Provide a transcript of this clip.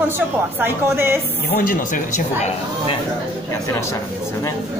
本食は最高です。日本人のシェフがね、やってらっしゃるんですよね。